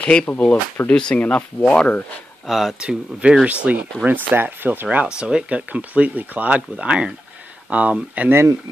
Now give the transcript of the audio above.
capable of producing enough water to vigorously rinse that filter out. So it got completely clogged with iron. And then